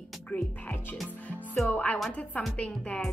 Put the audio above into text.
gray patches. So I wanted something that